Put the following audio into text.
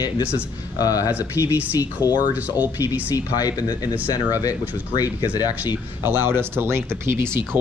And this is has a PVC core, just old PVC pipe in the center of it, which was great because it actually allowed us to link the PVC core.